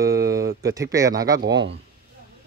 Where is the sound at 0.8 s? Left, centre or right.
Centre.